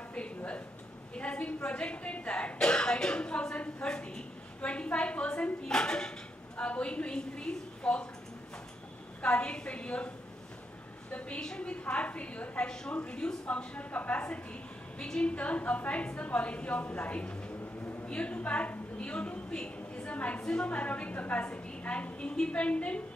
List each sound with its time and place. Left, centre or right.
1.1 s speech: left
5.7 s a sound: centre
6.7 s a woman's voice: left
9.2 s a woman's voice: left
20.4 s a woman's voice: centre
20.7 s a woman's voice: left